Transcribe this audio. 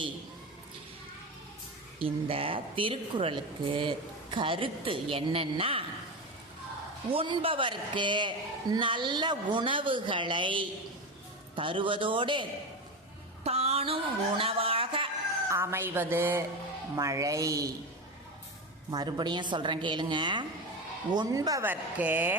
இந்த திருக்குறளுக்கு கருத்து என்னன்னா, உண்பவர்க்கு நல்ல உணவுகளை தருவதோடு தானும் உணவாக அமைவது மழை. மறுபடியும் சொல்றேன் கேளுங்க. உண்பவர்க்கு.